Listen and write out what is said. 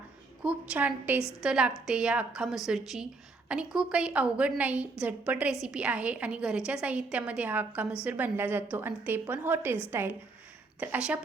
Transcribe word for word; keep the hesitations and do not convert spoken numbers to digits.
खूप छान टेस्ट लागते या अख्खा मसूरची आणि खूप काही अवघड नाही, झटपट रेसिपी आहे आणि घरच्या साहित्यामध्ये हा अख्खा मसूर बनला जातो आणि ते पण हॉटेल स्टाईल. तर अशा.